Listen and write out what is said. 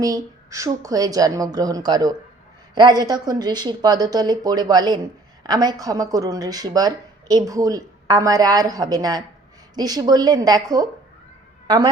সুখ হয়ে জন্মগ্রহণ করো। রাজা তখন ঋষির পদতলে পড়ে বলেন, আমায় ক্ষমা করুন ঋষিবর, এ ভুল আমার আর হবে না। ঋষি বললেন, দেখো, আমার